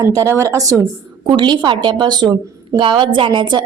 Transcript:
अंतरावर असून कुडली फाट्यापासून गावात जाण्याचा.